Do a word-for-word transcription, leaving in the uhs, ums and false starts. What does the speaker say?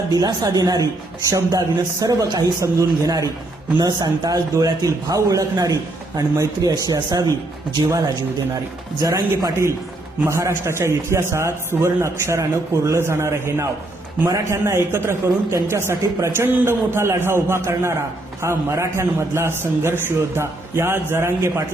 दिलासा देणारी, शब्दाविन सर्व काही समजून घेणारी, न सांगताच डोळ्यातील भाव ओळखणारी आणि मैत्री अशी असावी जीवाला जीव देणारी. जरांगे पाटील. महाराष्ट्राच्या इतिहासात सुवर्ण अक्षरानं कोरलं जाणारं हे नाव. मराठ्यांना एकत्र करून त्यांच्यासाठी प्रचंड मोठा लढा उभा करणारा हा मराठ्यांमधला संघर्ष योद्धा. या जरांगे पाटील.